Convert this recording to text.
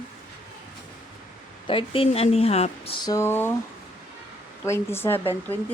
13 and a half. So, 27.